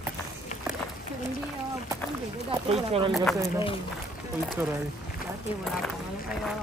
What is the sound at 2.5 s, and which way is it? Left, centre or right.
Speech, centre.